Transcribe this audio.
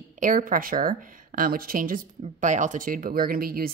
Air pressure, which changes by altitude, but we're going to be using